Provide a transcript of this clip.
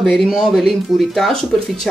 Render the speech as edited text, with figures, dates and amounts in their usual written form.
Rimuove le impurità superficiali.